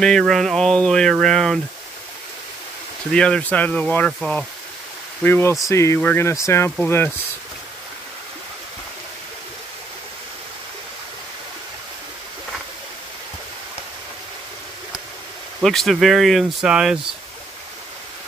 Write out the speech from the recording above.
May run all the way around to the other side of the waterfall. We will see. We're going to sample this. Looks to vary in size.